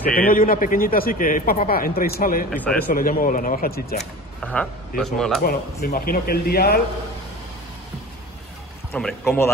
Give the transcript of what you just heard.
Que tengo yo una pequeñita así que pa, pa, pa, entra y sale, y por eso le llamo la navaja chicha. Ajá, pues mola. Bueno, me imagino que el dial... Hombre, cómoda.